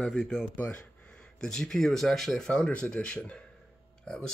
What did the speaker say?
Heavy build, but the GPU is actually a Founders Edition. That was